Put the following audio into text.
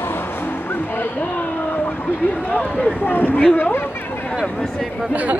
Hello, do you know this Europe?